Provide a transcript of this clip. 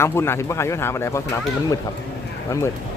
ามพุ่นน่าสิบ่ใครมีปัญหาปานใดเพราะสนามพุ่นมันมืดครับ มันมืด